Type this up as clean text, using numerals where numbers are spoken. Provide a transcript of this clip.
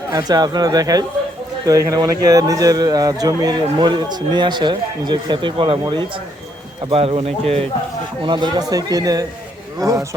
আচ্ছা, আপনারা দেখাই। তো এখানে অনেকে নিজের জমির মরিচ নিয়ে আসে, নিজের খেতে করা মরিচ, আবার অনেকে ওনাদের কাছে কিনে।